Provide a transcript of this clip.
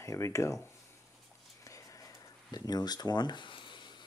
Here we go. The newest one.